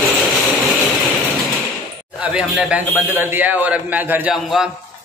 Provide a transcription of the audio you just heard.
अभी हमने बैंक बंद कर दिया है और अभी मैं घर जाऊंगा।